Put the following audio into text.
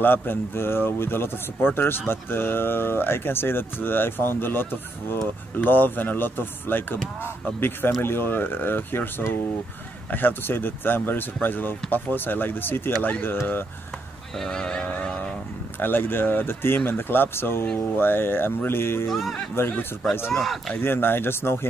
Club and with a lot of supporters, but I can say that I found a lot of love and a lot of like a big family here. So I have to say that I'm very surprised about Pafos. I like the city, I like the team and the club. So I'm really very good surprise. No, I didn't. I just know him.